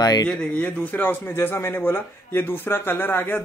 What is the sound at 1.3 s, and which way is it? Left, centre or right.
Speech, left.